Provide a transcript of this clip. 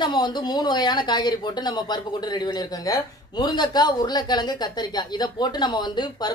நம்ம வந்து 3 வகையான காய்கறி போட்டு நம்ம பருப்பு கூட்டு ரெடி பண்ணியிருக்கோங்க. முருங்கைக்காய், உருளைக்கிழங்கு, கத்தரிக்காய் இதை போட்டு நம்ம வந்து பருப்பு.